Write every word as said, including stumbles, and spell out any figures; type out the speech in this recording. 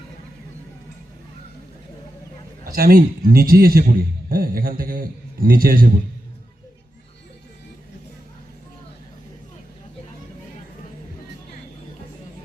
আচ্ছা, আমি নিচেই এসে পড়ি, হ্যাঁ, এখান থেকে নিচে এসে পড়ি।